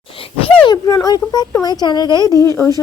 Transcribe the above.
Hey everyone, welcome back to my channel guys. This is.